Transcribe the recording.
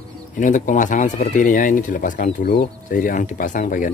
Ini untuk pemasangan seperti ini ya, ini dilepaskan dulu, jadi yang dipasang bagian